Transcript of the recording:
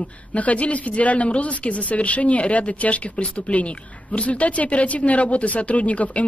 Находились в федеральном розыске за совершение ряда тяжких преступлений. В результате оперативной работы сотрудников